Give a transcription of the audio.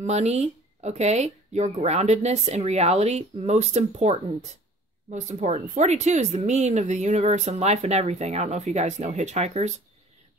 Money, okay? Your groundedness in reality, most important. Most important. 42 is the meaning of the universe and life and everything. I don't know if you guys know Hitchhikers.